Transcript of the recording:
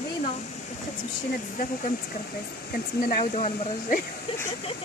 زوينة واخا تمشينا بزاف وكنتكرفيس، كنتمنى نعاودوها المرة الجاية.